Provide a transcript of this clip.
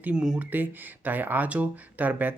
মুহূর্তে। তাই আজও তার।